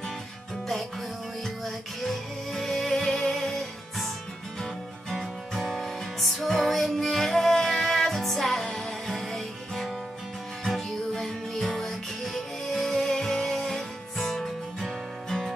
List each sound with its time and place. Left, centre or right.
1.4 s music: centre
5.6 s music: centre